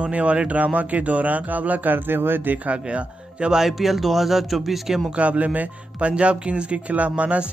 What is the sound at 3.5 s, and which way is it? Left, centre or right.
Speech, centre.